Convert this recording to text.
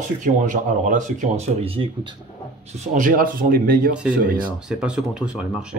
Ceux qui ont un, alors là, ceux qui ont un cerisier, écoute, en général, ce sont les meilleurs cerises. C'est pas ceux qu'on trouve sur les marchés.